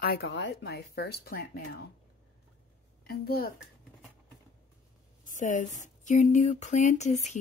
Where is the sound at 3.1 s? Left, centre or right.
Left.